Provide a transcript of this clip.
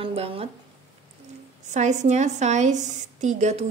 Banget. Size-nya size 37.